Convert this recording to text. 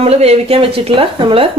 നമ്മൾ വേവിക്കാൻ വെച്ചിട്ടുള്ള നമ്മൾ